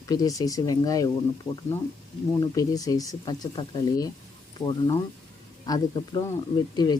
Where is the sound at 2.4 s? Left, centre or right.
Centre.